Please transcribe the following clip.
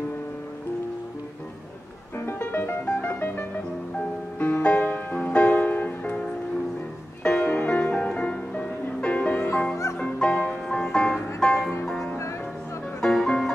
(no speech)